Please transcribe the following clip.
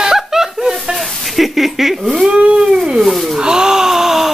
Ooh.